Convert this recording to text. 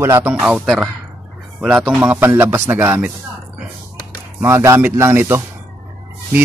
Wala tong outer. Wala tong mga panlabas na gamit. Mga gamit lang nito.